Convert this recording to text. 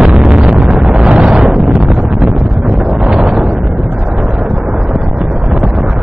(no speech)